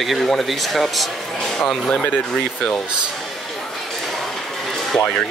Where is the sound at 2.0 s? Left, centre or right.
Left.